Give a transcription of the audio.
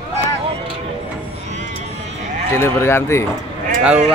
Silih berganti. Lalu.